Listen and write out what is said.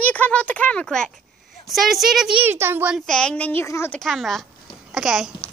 You come hold the camera quick. So as soon as you've done one thing, then you can hold the camera. Okay.